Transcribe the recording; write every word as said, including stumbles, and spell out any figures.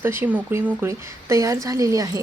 अशी मोकळी मोकळी तयार झालेली आहे.